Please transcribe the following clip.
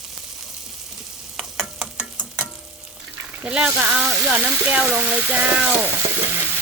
เสร็จแล้วก็เอายอดน้ำแก้วลงเลยเจ้า